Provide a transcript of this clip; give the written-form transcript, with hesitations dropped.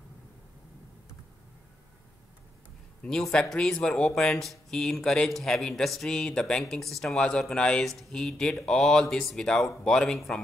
New factories were opened. He encouraged heavy industry. The banking system was organized. He did all this without borrowing from